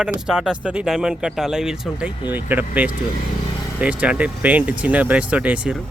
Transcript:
Button start వస్తుంది. Diamond cut alloy wheels ఉంటాయి. ఇవి ఇక్కడ పేస్ట్ అంటే పెయింట్ చిన్న బ్రష్ తోటి వేసిర్రు.